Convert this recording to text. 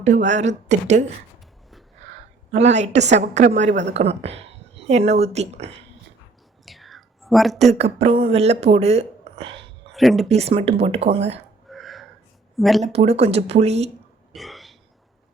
வறுத்துட்டு நல்லா லைட்டாக செவக்கிற மாதிரி வதக்கணும். எண்ணெய் ஊற்றி வறுத்ததுக்கப்புறம் வெள்ளைப்பூடு 2 பீஸ் மட்டும் போட்டுக்கோங்க. வெள்ளைப்பூடு கொஞ்சம் புளி.